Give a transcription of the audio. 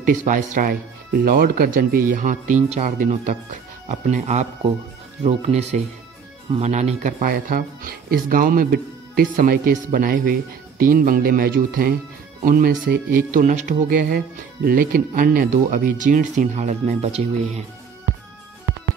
British viceroy Lord Curzon भी यहाँ 3-4 दिनों तक अपने आप को रोकने से मना नहीं कर पाया था। इस गांव में ब्रिटिश समय के इस बनाए हुए 3 बंगले मौजूद हैं। उनमें से एक तो नष्ट हो गया है, लेकिन अन्य 2 अभी जीर्ण शीर्ण हालत में बचे हुए हैं।